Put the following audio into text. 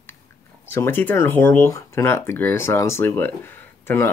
So my teeth aren't horrible. They're not the greatest, honestly, but they're not.